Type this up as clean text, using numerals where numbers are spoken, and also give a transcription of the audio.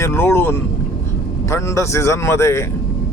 लोळून थंड सीझनमध्ये.